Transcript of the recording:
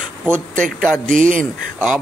প্রত্যেকটা দিন।